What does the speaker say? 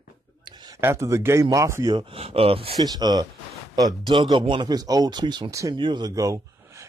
After the gay mafia dug up one of his old tweets from 10 years ago.